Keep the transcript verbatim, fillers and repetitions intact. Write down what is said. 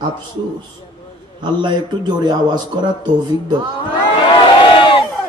আফসোস, আল্লাহ একটু জোরে আওয়াজ করার তৌফিক দাও।